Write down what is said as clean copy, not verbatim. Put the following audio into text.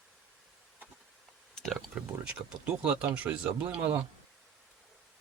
Так, приборочка потухла, там щось заблимало.